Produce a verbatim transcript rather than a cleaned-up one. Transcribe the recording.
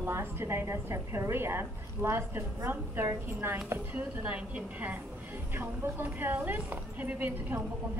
Last dynasty of Korea lasted from thirteen ninety-two to nineteen ten. Gyeongbokgung Palace. Have you been to Gyeongbokgung?